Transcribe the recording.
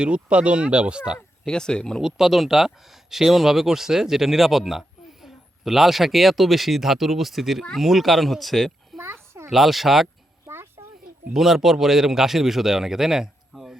উৎপাদন ব্যবস্থা, ঠিক আছে, মানে উৎপাদনটা সে এমনভাবে করছে যেটা নিরাপদ না। তো লাল শাকে এত বেশি ধাতুর উপস্থিতির মূল কারণ হচ্ছে লাল শাক বোনার পর পরে এরকম ঘাসের বিষ দেয় অনেকে, তাই না?